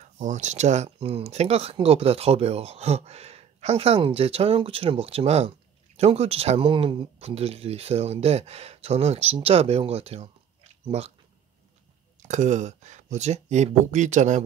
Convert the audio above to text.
진짜 생각한 것보다 더 매워. 항상 이제 청양고추를 먹지만 청양고추 잘 먹는 분들도 있어요. 근데 저는 진짜 매운 것 같아요. 막 그 뭐지? 이 목이 있잖아요.